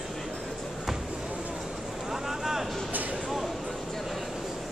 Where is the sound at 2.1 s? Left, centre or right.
Centre.